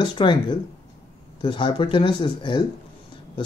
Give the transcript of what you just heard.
This triangle, this hypotenuse is L, the